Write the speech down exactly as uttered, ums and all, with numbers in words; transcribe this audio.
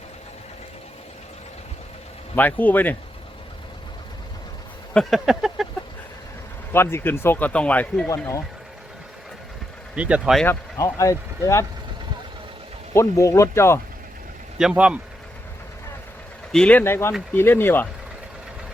ไหวคู่ไปเนี่ย ก่อนสิขึ้นโซกก็ต้องไหวคู่ก่อนเอา นี่จะถอยครับ เอาไอ้ไอ้อัด คนโบกรถเจ้า เตรียมพร้อม ตีเล่นไหนก่อน ตีเล่นนี่วะ